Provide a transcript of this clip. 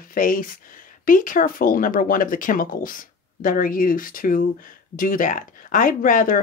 Face. Be careful, number one, of the chemicals that are used to do that. I'd rather